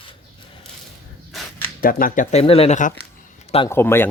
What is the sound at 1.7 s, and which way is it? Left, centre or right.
Speech, left.